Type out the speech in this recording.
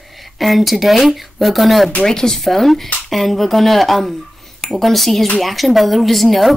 And today we're gonna break his phone and we're gonna see his reaction, but little does he know.